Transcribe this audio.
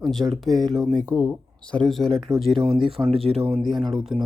జడ్పేలో మీకు సర్వీస్ వ్యాలెట్లో 0 ఉంది, ఫండ్ 0 ఉంది అని అడుగుతున్నారు.